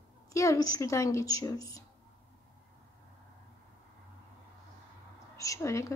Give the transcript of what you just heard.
Diğer üçlüden geçiyoruz. Şöyle.